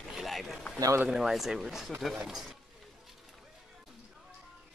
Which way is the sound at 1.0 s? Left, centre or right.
Centre.